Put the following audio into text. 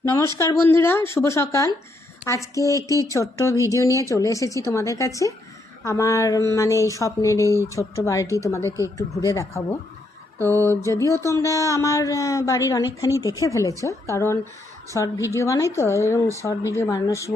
নমস্কার বন্ধুরা, শুভ সকাল। আজকে একটি ছোট্ট ভিডিও নিয়ে চলে এসেছি তোমাদের কাছে। আমার মানে এই স্বপ্নের এই ছোট্ট বাড়িটি তোমাদেরকে একটু ঘুরে দেখাবো। তো যদিও তোমরা আমার বাড়ির অনেকখানি দেখে ফেলেছো, কারণ শর্ট ভিডিও বানাই তো, এবং শর্ট ভিডিও বানানোর সময়।